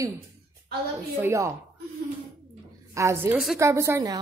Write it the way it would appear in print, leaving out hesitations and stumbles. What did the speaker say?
I love you. For y'all. I have 0 subscribers right now.